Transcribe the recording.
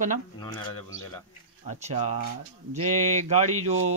का नाम? नोने राजा बुंदेला। अच्छा, जे गाड़ी जो।